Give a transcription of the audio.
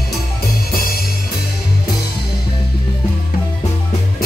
(no speech)